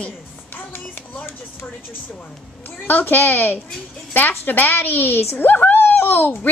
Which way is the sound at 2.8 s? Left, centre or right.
Left.